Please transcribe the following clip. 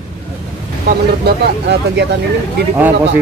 Pak, menurut Bapak kegiatan ini didukung Bapak?